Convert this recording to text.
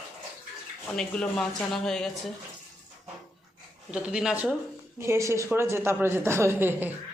অনেকগুলো মাছ আনা হয়ে গেছে। যতদিন আছো খেয়ে শেষ করে যে তারপরে যেতে হবে।